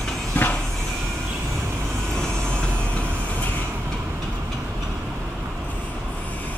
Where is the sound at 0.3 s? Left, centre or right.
Left.